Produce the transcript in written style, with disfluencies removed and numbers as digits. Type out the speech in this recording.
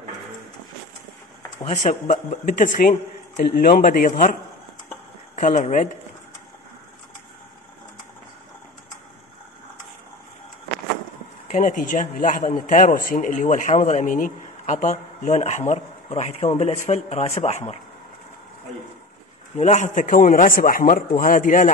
وهسه بالتسخين اللون بدأ يظهر color red. كنتيجة نلاحظ أن التيروسين اللي هو الحامض الأميني عطى لون أحمر، وراح يتكون بالأسفل راسب أحمر. نلاحظ تكون راسب أحمر، وهذا دلالة.